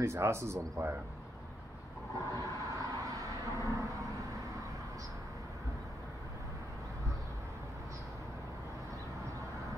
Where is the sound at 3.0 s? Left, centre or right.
Right.